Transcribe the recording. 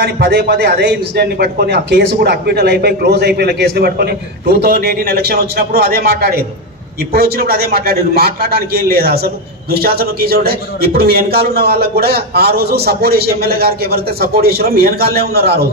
కానీ పదే పదే అదే ఇన్సిడెంట్ని పట్టుకొని ఆ కేసు కూడా అక్విటల్ అయిపోయి క్లోజ్ అయిపోయిన కేసుని పట్టుకొని 2018 ఎలక్షన్ వచ్చినప్పుడు అదే మాట్లాడారు, ఇప్పుడు వచ్చినప్పుడు అదే మాట్లాడారు. మాట్లాడడానికి ఏం లేదు అసలు. దుశ్శాసన కీచకుడే. ఇప్పుడు మీ వెనకాల ఉన్న వాళ్ళకు కూడా ఆ రోజు సపోర్ట్ చేసి ఎమ్మెల్యే గారికి ఎవరైతే సపోర్ట్ చేసారో మీ వెనకాలనే ఉన్నారు ఆ రోజు.